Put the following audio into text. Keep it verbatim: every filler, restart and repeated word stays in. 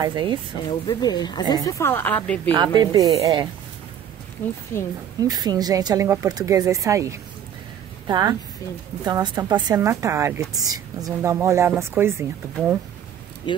É isso? É o bebê. Às vezes você fala A B B. A B B, é. Enfim. Enfim, gente, a língua portuguesa é isso aí. Tá? Enfim. Então nós estamos passeando na Target. Nós vamos dar uma olhada nas coisinhas, tá bom? Eu